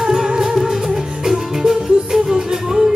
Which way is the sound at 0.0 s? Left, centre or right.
Centre.